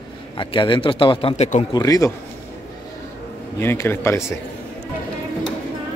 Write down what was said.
Aquí adentro está bastante concurrido. Miren qué les parece.